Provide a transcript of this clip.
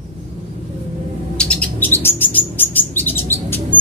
(no speech)